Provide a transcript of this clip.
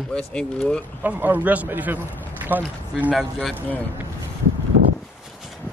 West Englewood. I'm from Gresham, 85th. Plenty. 59 Justin.